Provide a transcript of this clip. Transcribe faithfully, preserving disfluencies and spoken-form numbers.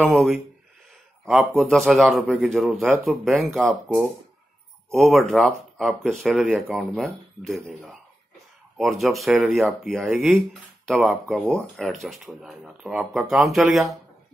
हो गई, आपको दस हजार रुपये की जरूरत है तो बैंक आपको ओवरड्राफ्ट आपके सैलरी अकाउंट में दे देगा और जब सैलरी आपकी आएगी तब आपका वो एडजस्ट हो जाएगा, तो आपका काम चल गया।